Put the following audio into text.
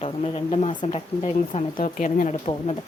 നമ്മൾ 2 മാസം പ്രഗ്നന്റ് ആയിരിക്കുന്ന സമയത്തൊക്കെയാണ് ഞാനവിടെ പോകുന്നത്.